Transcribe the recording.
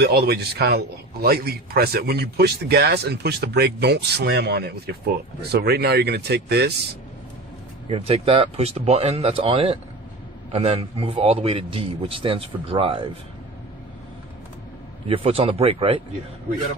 All the way, just kind of lightly press it. When you push the gas and push the brake, don't slam on it with your foot. So right now you're going to take this, you're going to take that, push the button that's on it, and then move all the way to D, which stands for drive. Your foot's on the brake, right? Yeah. Wait.